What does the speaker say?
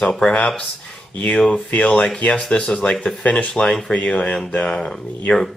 So perhaps you feel like, yes, this is like the finish line for you, and you're